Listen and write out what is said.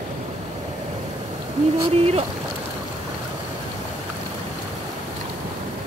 緑色。